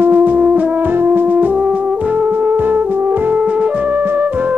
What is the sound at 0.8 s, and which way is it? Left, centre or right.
Brass instrument, right.